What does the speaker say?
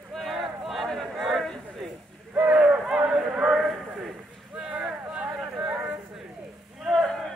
Declare a climate emergency. Declare a climate emergency. Declare a climate emergency.